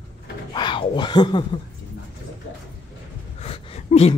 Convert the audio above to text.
Wow. Me.